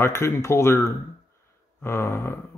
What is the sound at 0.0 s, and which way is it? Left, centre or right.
Speech, left.